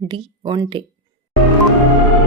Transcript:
D ಒಂಟೆ.